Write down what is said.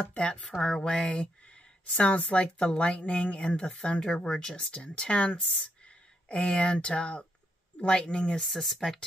That far away. Sounds like the lightning and the thunder were just intense, and lightning is suspected.